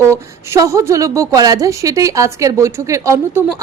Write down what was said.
ও সহজলভ্য করা যায়, সেটাই আজকের বৈঠকের অন্যতম।